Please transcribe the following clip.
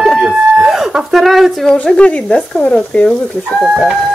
А вторая у тебя уже горит, да, сковородка? Я ее выключу пока.